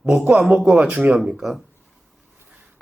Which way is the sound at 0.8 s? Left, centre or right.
Right.